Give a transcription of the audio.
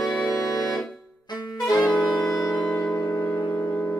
(no speech)